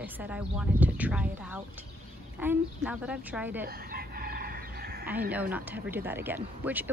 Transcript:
I said I wanted to try it out, and now that I've tried it, I know not to ever do that again, which it